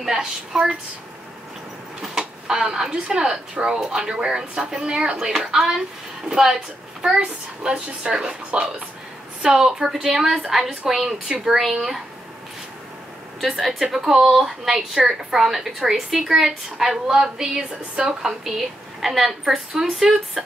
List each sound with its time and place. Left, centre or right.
0.0 s a woman's voice: centre
2.0 s a sound: centre
2.9 s a woman's voice: right
4.1 s a woman's voice: right
9.4 s a woman's voice: centre
13.4 s a woman's voice: centre